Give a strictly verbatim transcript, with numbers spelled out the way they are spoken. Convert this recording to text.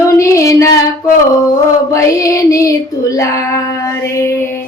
नको बहिणी तुला रे.